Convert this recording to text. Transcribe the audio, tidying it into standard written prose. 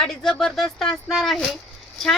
साडी जबरदस्त असणार आहे, छान.